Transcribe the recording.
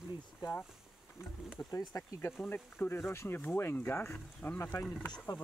Bliska. To jest taki gatunek, który rośnie w łęgach. On ma fajny też owoc.